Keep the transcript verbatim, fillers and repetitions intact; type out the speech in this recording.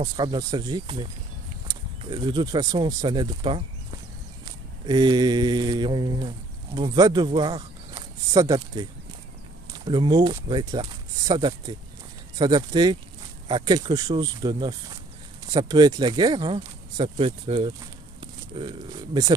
On sera nostalgique, mais de toute façon, ça n'aide pas. Et on, on va devoir s'adapter. Le mot va être là, s'adapter. S'adapter à quelque chose de neuf. Ça peut être la guerre, hein, ça peut être, euh, euh, mais ça